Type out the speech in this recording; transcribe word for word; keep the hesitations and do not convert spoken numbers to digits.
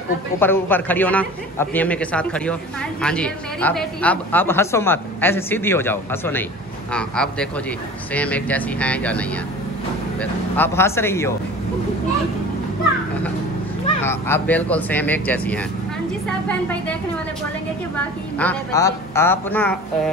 ऊपर ऊपर खड़ी हो ना, अपनी अम्मी के साथ खड़ी हो। हाँ जी, अब अब अब हंसो मत, ऐसे सीधी हो जाओ, हंसो नहीं। हाँ, आप देखो जी, सेम एक जैसी हैं या नहीं है? आप हंस रही हो। हाँ, आप बिल्कुल सेम एक जैसी हैं। हाँ जी, सब बहन भाई देखने वाले बोलेंगे कि बाकी हाँ, आप आप ना।